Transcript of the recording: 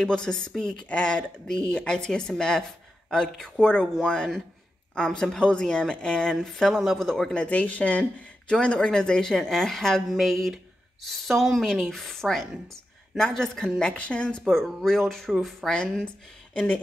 Able to speak at the itSMF quarter one symposium and fell in love with the organization, joined the organization, and have made so many friends, not just connections, but real true friends in the